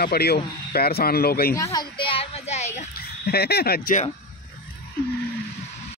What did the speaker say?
पड़ी हो, पैर सान लो कहीं। यहाँ हंसते यार, मजा आएगा। अच्छा।